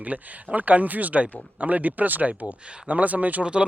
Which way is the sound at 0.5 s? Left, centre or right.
Right.